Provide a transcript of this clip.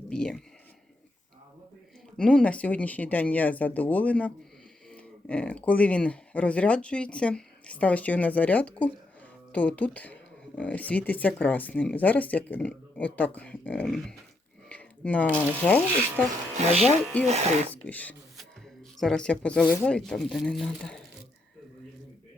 Б'є. Ну, на сьогоднішній день я задоволена. Коли він розряджується, ставиш його на зарядку, то тут світиться красним. Зараз як отак нажав, ось так, нажав і оприскуєш. Зараз я позаливаю там, де не треба.